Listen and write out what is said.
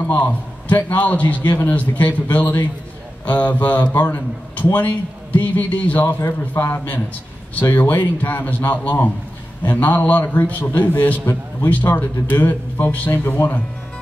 Them off. Technology's given us the capability of burning 20 DVDs off every 5 minutes. So your waiting time is not long. And not a lot of groups will do this, but we started to do it, and folks seem to want to.